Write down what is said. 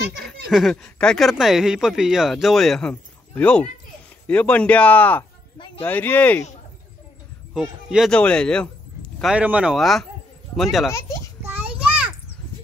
काय करत नाही ही पपी. या जवळ ये. हा यो ये बंड्या, काय रे? हो ये जवळ ये. काय रे म्हणावं हा म्हण त्याला.